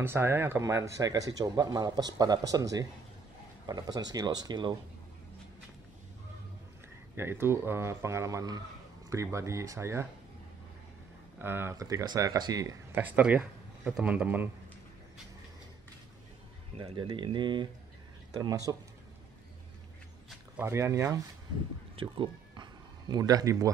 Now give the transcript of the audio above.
Saya yang kemarin saya kasih coba malah pada pesen sih, pada pesen sekilo sekilo. Ya itu pengalaman pribadi saya ketika saya kasih tester ya ke teman-teman. Nah, jadi ini termasuk varian yang cukup mudah dibuat.